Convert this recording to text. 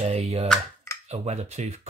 A weatherproof